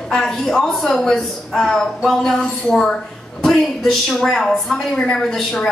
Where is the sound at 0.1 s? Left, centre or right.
Centre.